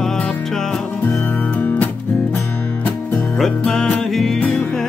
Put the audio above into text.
Top. Rut my heel.